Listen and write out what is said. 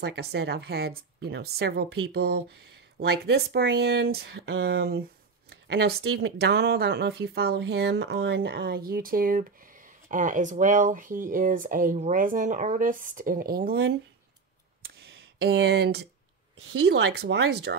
Like I said, I've had, you know, several people like this brand. I know Steve McDonald, I don't know if you follow him on YouTube as well. He is a resin artist in England, and he likes Weizdry.